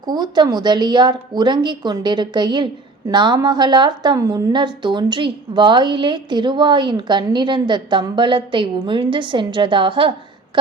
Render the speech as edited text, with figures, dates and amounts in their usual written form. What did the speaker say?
கூத்த முதலியார் உறங்கிக் கொண்டிருக்கையில் நாமகளார் தம் முன்னர்த் தோன்றி வாயிலே திருவாயின் கண்ணிருந்த தம்பலத்தை உமிழ்ந்து சென்றதாகக்.